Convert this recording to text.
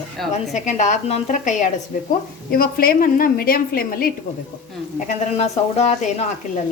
1 second ಆದ ನಂತರ ಕೈ ಆಡಿಸ್ಬೇಕು. ಇವಾಗ ಫ್ಲೇಮನ್ನು ಮೀಡಿಯಮ್ ಫ್ಲೇಮಲ್ಲಿ ಇಟ್ಕೋಬೇಕು, ಯಾಕಂದ್ರೆ ನಾವು ಸೌಡಾ ಅದೇನೋ ಹಾಕಿಲ್ಲಲ್ಲ.